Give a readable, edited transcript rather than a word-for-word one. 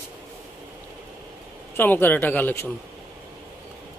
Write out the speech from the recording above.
চমৎকার একটা কালেকশন।